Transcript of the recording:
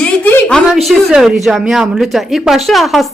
7 Ama bir şey söyleyeceğim Yağmur lütfen. İlk başta hasta.